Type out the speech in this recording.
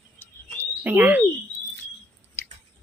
เป็นไง